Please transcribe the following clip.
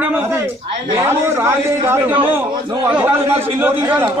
మేము రాంగ్ పెట్టాము. నువ్వు అధికారులు మాకు బిల్లు వచ్చింది.